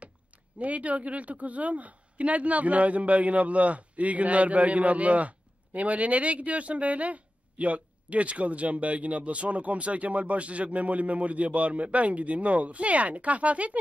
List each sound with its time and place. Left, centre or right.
0.6 s a woman's voice: right